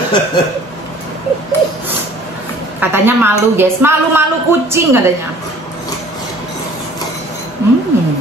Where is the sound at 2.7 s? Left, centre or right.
Centre.